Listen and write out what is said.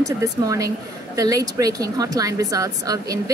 This morning the late-breaking hotline results of Invictus.